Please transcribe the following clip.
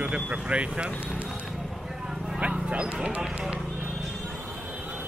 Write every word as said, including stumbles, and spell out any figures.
The preparation. چل۔